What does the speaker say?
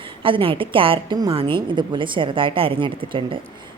അതിനായിട്ട് ക്യാരറ്റും മാങ്ങയും ഇതുപോലെ ചെറുതായിട്ട് അരിഞ്ഞെടുത്തിട്ടുണ്ട്.